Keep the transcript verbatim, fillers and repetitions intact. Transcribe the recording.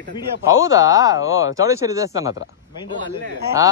ಹೌದಾ? ಓ, ಚೌಡೇಶ್ವರಿ ದೇವಸ್ಥಾನ ಹತ್ರ.